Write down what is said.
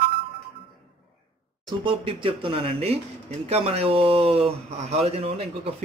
Super tip చెప్తున్నానండి. ఇంకా మన హాలోజన్ ఓవెన్లో ఇంకొక